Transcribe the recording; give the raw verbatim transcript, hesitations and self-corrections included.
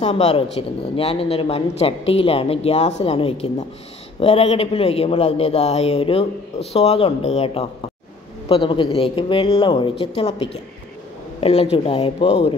സാമ്പാർ വെച്ചിരുന്നത്. ഞാനിന്നൊരു മൺചട്ടിയിലാണ്, ഗ്യാസിലാണ് വയ്ക്കുന്നത്. വിറകടുപ്പിൽ വയ്ക്കുമ്പോൾ അതിന്റേതായൊരു സ്വാദുണ്ട് കേട്ടോ. അപ്പോൾ നമുക്കിതിലേക്ക് വെള്ളം ഒഴിച്ച് തിളപ്പിക്കാം. വെള്ളം ചൂടായപ്പോൾ ഒരു